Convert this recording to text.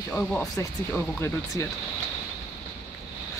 Euro auf 60 Euro reduziert.